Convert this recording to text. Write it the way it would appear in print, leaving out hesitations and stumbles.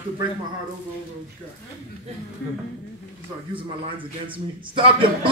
To break my heart over and over. God. Start using my lines against me. Stop your.